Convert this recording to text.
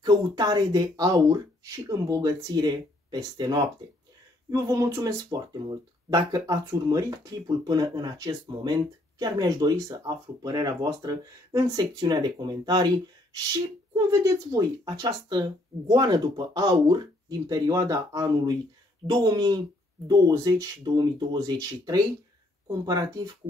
Căutare de aur și îmbogățire peste noapte. Eu vă mulțumesc foarte mult. Dacă ați urmărit clipul până în acest moment, chiar mi-aș dori să aflu părerea voastră în secțiunea de comentarii și cum vedeți voi această goană după aur din perioada anului 2020-2023 comparativ cu